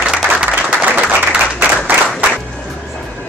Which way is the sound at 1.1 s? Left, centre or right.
Right.